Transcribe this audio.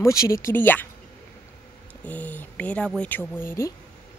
Kiri kiriya. Mbeera bwetyo bweri.